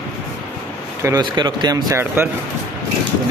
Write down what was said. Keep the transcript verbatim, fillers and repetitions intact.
चलो इसके रखते हैं हम साइड पर। तो।